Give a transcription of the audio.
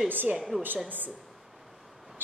陷入生死。